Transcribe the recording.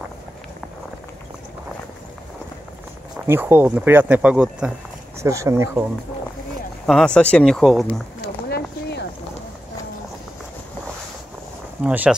Не холодно, приятная погода-то. Совершенно не холодно. Ага, совсем не холодно. Да, гулять приятно. Ну, сейчас.